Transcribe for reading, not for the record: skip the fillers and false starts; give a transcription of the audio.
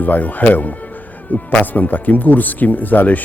Nazywają Chełm. Pasmem takim górskim.